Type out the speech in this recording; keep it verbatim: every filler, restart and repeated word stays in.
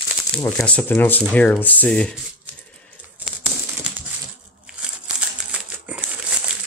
Oh, I got something else in here. Let's see.